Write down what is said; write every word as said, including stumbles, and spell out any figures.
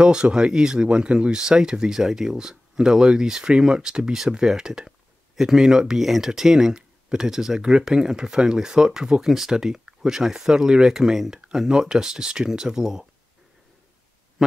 Also how easily one can lose sight of these ideals and allow these frameworks to be subverted. It may not be entertaining, but it is a gripping and profoundly thought-provoking study which I thoroughly recommend, and not just to students of law.